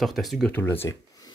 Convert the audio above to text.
Taxtası götürüləcək.